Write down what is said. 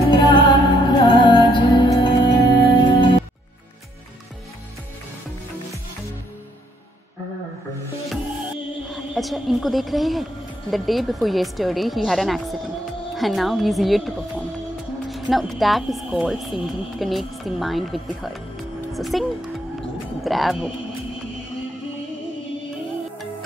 अच्छा, इनको देख रहे हैं? The day before yesterday he had an accident and now he is here to perform. Now that is called singing connects the mind with the heart. So sing, bravo.